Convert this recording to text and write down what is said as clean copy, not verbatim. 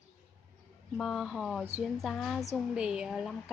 Mà họ chuyên gia dùng để làm.